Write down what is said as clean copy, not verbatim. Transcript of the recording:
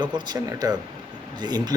করছেন, এটা যে।